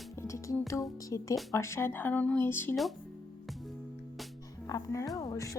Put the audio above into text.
এটা কিন্তু খেতে অসাধারণ হয়েছিল। আপনারা অবশ্যই।